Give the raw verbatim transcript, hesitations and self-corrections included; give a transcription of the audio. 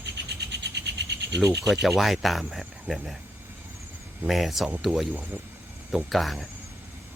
ลูกก็จะว่ายตามฮะนั่นนะ แม่สองตัวอยู่ ตรงกลางอะ